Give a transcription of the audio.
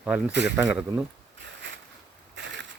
Balance കെട്ടാൻ കിടക്കുന്നു.